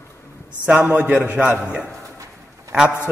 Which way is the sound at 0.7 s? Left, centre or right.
Right.